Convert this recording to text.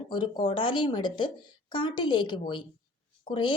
ഒരു കോടാലിയുമെടുത്ത് കാട്ടിലേക്ക് പോയി. കുറേ.